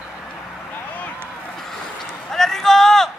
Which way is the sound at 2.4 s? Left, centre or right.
Centre.